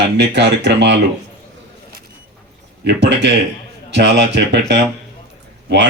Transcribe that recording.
అన్ని కార్యక్రమాలు ఇప్పటికే చాలా చేపట్టాం.